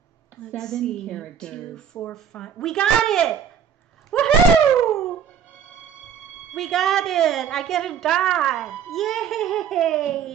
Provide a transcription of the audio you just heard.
Let's 7 see. 2, characters. 4, 5. We got it! Woohoo! We got it! I get a dot. Yay!